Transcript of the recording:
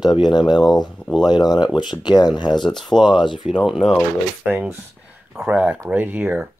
WNML light on it, which again has its flaws. If you don't know, those things crack right here.